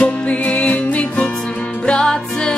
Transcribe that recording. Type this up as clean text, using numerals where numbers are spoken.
Copii micuți în brațe.